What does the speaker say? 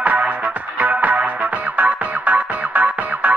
(no speech)